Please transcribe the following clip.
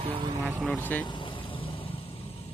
কীভাবে মাছ নড়ছে।